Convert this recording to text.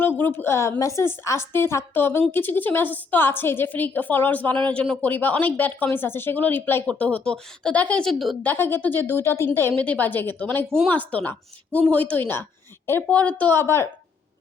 Group message আসতেই থাকতো এবং কিছু কিছু মেসেজ তো আছেই যে ফ্রি ফলোয়ার্স বানানোর জন্য করি বা অনেক ব্যাড কমেন্টস আছে, সেগুলো রিপ্লাই করতে হতো। তো দেখা যেত যে ২টা ৩টা এমনিতেই বাজে যেত, মানে ঘুম আসতো না, ঘুম হইতোই না। এরপর তো আবার।